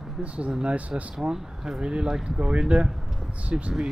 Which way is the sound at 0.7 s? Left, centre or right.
Right.